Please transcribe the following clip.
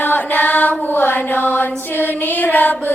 นาะนาหัวนอนชื่อนิระบื